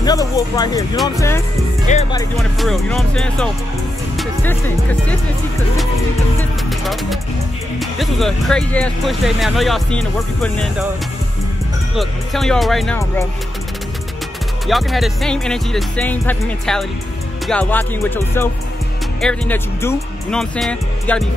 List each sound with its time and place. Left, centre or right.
0.0 s speech: centre
2.3 s speech: centre
4.2 s music: centre
6.8 s speech: centre
11.9 s speech: centre
14.7 s speech: centre